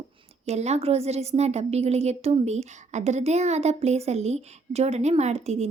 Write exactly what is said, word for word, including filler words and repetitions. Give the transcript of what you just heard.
ಎಲ್ಲ ಗ್ರೋಸರೀಸ್ನ ಡಬ್ಬಿಗಳಿಗೆ ತುಂಬಿ ಅದರದ್ದೇ ಆದ ಪ್ಲೇಸಲ್ಲಿ ಜೋಡಣೆ ಮಾಡ್ತಿದ್ದೀನಿ.